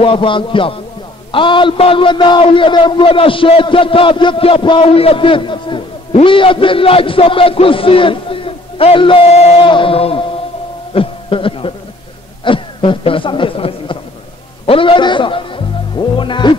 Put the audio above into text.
Have on cap. All man when now wear them brother shirt, take off your cap and wave it. Wave it like some make we see it. Hello. No. Give me some bass when I sing something. Are you ready? Oh, if